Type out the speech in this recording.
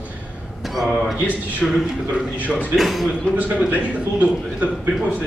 Есть еще люди, которых они еще отслеживают. Ну, то есть, как бы для них это удобно. Это прямой.